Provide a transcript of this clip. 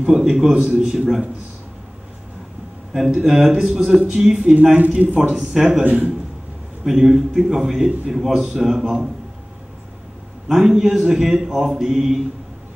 Equal citizenship rights. And this was achieved in 1947. When you think of it, it was about 9 years ahead of the